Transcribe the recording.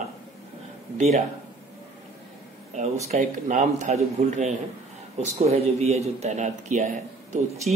बेरा, उसका एक नाम था जो भूल रहे हैं, उसको है जो भी है जो तैनात किया है। तो।